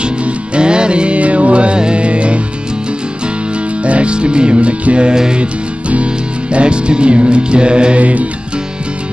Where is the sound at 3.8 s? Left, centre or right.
Right.